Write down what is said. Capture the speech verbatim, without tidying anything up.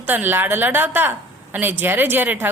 નૂતન લાડ લડાવતા અને જ્યારે જ્યારે.